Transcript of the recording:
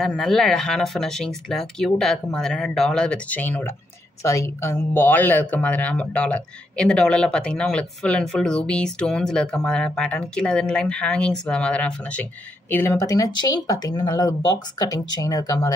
நல்ல அழகான ஃபினிஷிங்ஸில் க்யூட்டாக இருக்க மாதிரியான டாலர் வித் செயினோட. ஸோ அது பாலில் இருக்க மாதிரியான டாலர். இந்த டாலரில் பார்த்தீங்கன்னா உங்களுக்கு full and full Ruby ஸ்டோன்ஸில் இருக்க மாதிரியான பேட்டர்ன், கீழே அது லைன் ஹேங்கிங்ஸ் வர மாதிரியான ஃபினிஷிங். இதில் பார்த்தீங்கன்னா செயின் பார்த்தீங்கன்னா நல்ல ஒரு box cutting chain இருக்க மாதிரி.